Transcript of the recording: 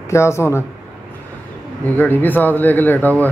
क्या सोना है? ये घड़ी भी साथ लेके लेटा हुआ है।